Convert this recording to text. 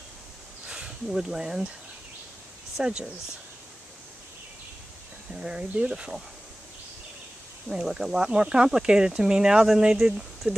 Woodland sedges. They're very beautiful. They look a lot more complicated to me now than they did the